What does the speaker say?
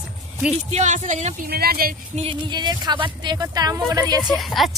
বৃষ্টিও আসে, তাই জন্য পিঁপড়েরা নিজেদের খাবার তৈরি করতে আরম্ভ করে দিয়েছে।